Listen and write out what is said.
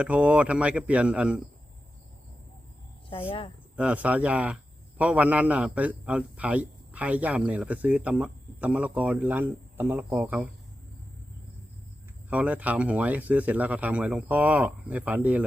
โททำไมก็เปลี่ยนอัน ฉายา สายา เพราะวันนั้นน่ะ ไปเอาพายย่ามเนี่ยไปซื้อตำมะละกอร้านตำมะละกอเขาเลยถามหวย ซื้อเสร็จแล้วเขาถามหวยหลวงพ่อไม่ฝันดีเหรอ